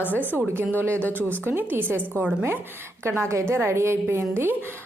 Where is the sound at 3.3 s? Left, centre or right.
Right.